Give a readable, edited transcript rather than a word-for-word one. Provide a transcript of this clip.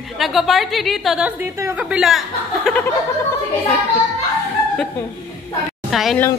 Nagpa-party dito, tapos dito yung kabila. Kain lang.